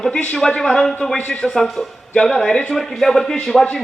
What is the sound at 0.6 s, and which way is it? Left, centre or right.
A man's voice, centre.